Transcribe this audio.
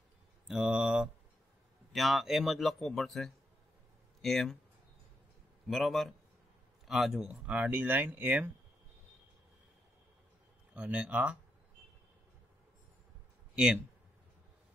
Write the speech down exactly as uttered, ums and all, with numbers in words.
ત્યાં એમ જ લખવું પડશે, એમ, બરાબર. આ જુઓ, આડી લાઈન એમ અને આ એમ.